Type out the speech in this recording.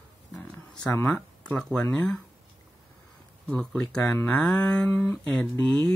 Nah, sama kelakuannya, lo klik kanan, edit.